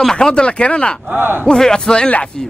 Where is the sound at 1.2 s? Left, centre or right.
Right.